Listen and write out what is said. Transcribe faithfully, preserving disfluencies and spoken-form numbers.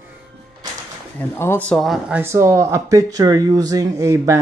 And also, I saw a picture using a band.